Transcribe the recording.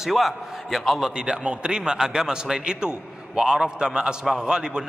Siwa, yang Allah tidak mau terima agama selain itu. Wa arafta ma asbah ghalibun.